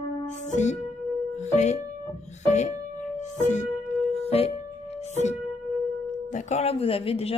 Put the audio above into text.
Si, Ré, Ré, Si, Ré, Si. D'accord? Là, vous avez déjà